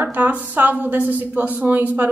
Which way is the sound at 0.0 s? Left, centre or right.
Right.